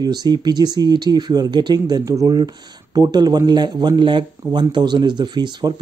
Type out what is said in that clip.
You see PGCET, if you are getting, then total 1,01,000 is the fees for